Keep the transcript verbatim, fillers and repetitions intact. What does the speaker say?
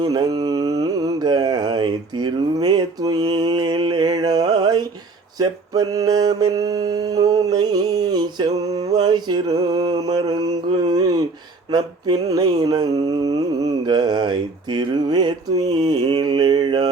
நங்காய் திருவே துயிலெழாய் செப்பன்ன மென்முலை செவ்வாய் சிறுமருங்கு நப்பின்னை நங்காய் திருவே துயிலெழாய்.